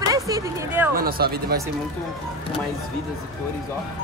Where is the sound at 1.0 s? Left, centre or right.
Right.